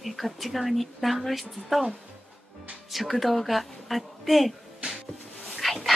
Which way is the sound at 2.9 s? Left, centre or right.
Centre.